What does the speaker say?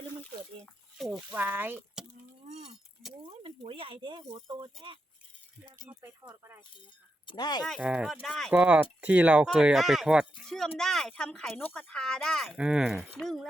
หรือมันเกิดเอง ปลูกไว้ โอ้ยมันหัวใหญ่แท้หัวโตแท้ แล้วเข้าไปทอดก็ได้ใช่ไหมคะ ได้ ใช่ ใช่ ทอดได้ ก็ที่เราเคยเอาไปทอด เชื่อมได้ทำไข่นกกระทาได้ อืม นึ่งแล้ว